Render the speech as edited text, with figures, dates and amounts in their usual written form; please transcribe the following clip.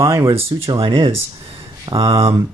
Find where the suture line is.